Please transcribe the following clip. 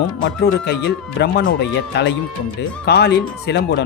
மற்றொரு கையில் பிரம்மனுடைய தலையும் கொண்டு காலில் சிலம்புடனும்.